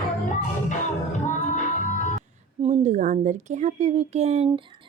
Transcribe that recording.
ముందుగా అందరికీ happy weekend.